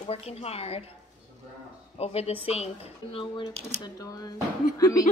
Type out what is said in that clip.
Working hard over the sink. I don't know where to put the door. I mean.